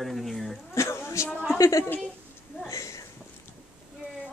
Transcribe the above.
In here.